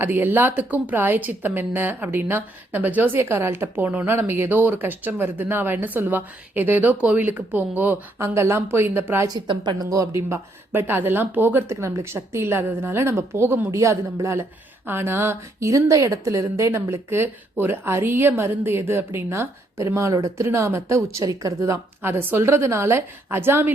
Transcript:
அது எல்லாத்துக்கும் பிராயச்சித்தம் என்ன அப்படின்னா, நம்ம ஜோசியக்காரால்கிட்ட போனோம்னா நம்ம ஏதோ ஒரு கஷ்டம் வருதுன்னா அவ என்ன சொல்லுவா, ஏதோ ஏதோ கோவிலுக்கு போங்கோ, அங்கெல்லாம் போய் இந்த பிராயச்சித்தம் பண்ணுங்கோ அப்படிம்பா. பட் அதெல்லாம் போகிறதுக்கு நம்மளுக்கு சக்தி இல்லாததுனால நம்ம போக முடியாது நம்மளால. ஆனா இருந்த இடத்துல இருந்தே நம்மளுக்கு ஒரு அரிய மருந்து எது அப்படின்னா பெருமாளோட திருநாமத்தை உச்சரிக்கிறது தான். அதை சொல்றதுனால அஜாமில்.